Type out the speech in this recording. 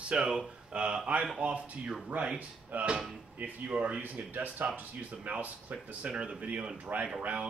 So I'm off to your right. If you are using a desktop, just use the mouse, click the center of the video and drag around.